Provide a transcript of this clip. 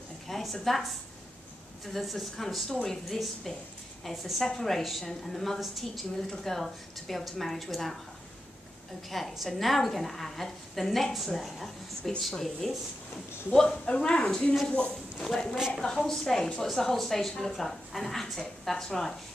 Okay, so that's the kind of story of this bit. It's the separation and the mother's teaching the little girl to be able to manage without her. Okay, so now we're going to add the next layer, which is what around, who knows what, where the whole stage, what's the whole stage going to look like? An attic, that's right.